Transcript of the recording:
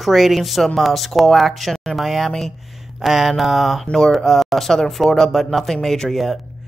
Creating some squall action in Miami and southern Florida, but nothing major yet.